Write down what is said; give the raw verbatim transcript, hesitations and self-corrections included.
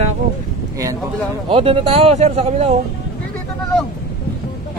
Ako. Ayan po. Oh, doon na tayo, sir, sa kabila oh. Dito na lang.